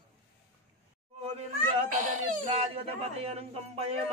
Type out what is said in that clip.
Govind तदनिद्राजगतपतयनुकम्पये।